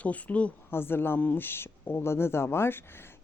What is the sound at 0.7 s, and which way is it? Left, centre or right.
Speech, left.